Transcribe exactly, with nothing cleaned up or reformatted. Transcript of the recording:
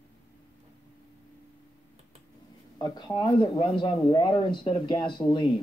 A car that runs on water instead of gasoline.